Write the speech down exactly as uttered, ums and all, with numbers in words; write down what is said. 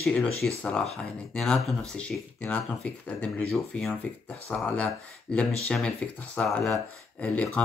شيء له شيء الصراحة، يعني اثنيناتهم نفس الشيء، اثنيناتهم فيك تقدم لجوء فيهم، فيك تحصل على لم الشمل، فيك تحصل على الإقامة.